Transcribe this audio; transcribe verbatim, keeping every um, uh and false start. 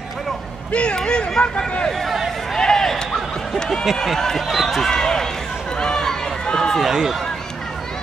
¡Mira, mira, márcate! Sí, David.